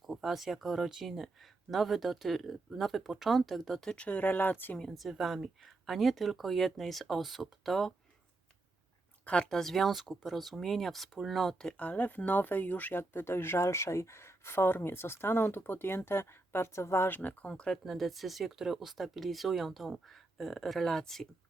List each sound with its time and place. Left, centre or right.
0.0 s speech: centre
3.9 s speech: left
4.2 s speech: left
4.9 s speech: centre
9.2 s speech: left
9.5 s speech: centre
11.8 s speech: left
13.0 s speech: left
17.1 s speech: left
17.5 s speech: centre
17.9 s speech: centre